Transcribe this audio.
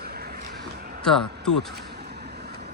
Так, тут.